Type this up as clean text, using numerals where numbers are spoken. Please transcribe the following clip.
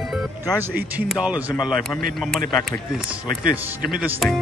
Guys, $18 in my life. I made my money back like this, like this. Give me this thing.